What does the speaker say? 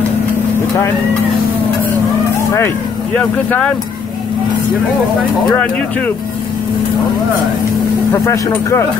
Good time? Hey, you have a good time? You have a good time? You're on YouTube. All right. Professional cook.